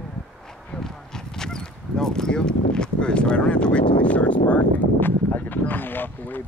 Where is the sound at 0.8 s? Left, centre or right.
Centre.